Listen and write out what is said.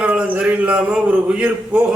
காலம் சரியில்லாமல் ஒரு உயிர் போகும்.